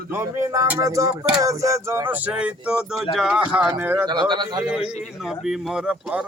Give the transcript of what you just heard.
নবী নামে জপে যে জন সেই তো দোজাহানের ধনী। নবী মোর।